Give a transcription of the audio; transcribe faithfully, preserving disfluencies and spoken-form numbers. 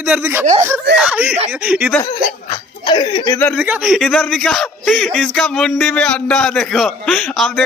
इधर दिखा, इधर इधर दिखा, इधर दिखा, इसका मुंडी में अंडा है, देखो आप।